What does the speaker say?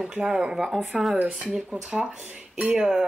Donc là, on va enfin signer le contrat. Et